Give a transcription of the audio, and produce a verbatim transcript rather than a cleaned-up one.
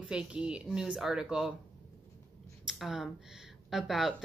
Fakey news article um, about.